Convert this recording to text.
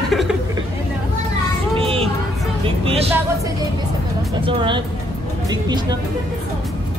Big, big fish. Natakot si JP sa malaki. That's alright. Big fish na.